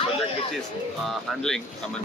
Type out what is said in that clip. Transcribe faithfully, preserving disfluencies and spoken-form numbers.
Project which is uh, handling, I mean.